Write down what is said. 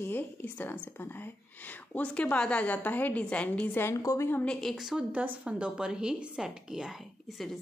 ये इस तरह से बना है। उसके बाद आ जाता है डिज़ाइन। डिज़ाइन को भी हमने 110 फंदों पर ही सेट किया है। इस।